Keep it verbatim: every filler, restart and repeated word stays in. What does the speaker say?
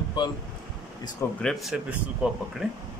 Simple इसको grip से pistol को आप पकड़ें।